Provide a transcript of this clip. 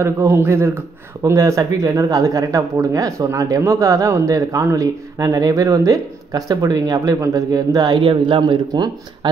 இருக்கோ உங்கள் இது இருக்கும், உங்கள் சர்டிஃபிகேட் என்ன இருக்கோ அது கரெக்டாக போடுங்க. ஸோ நான் டெமோக்காக தான் வந்து இந்த காணொலி. நான் நிறைய பேர் வந்து கஷ்டப்படுவீங்க அப்ளை பண்ணுறதுக்கு, எந்த ஐடியாவும் இல்லாமல் இருக்கும்.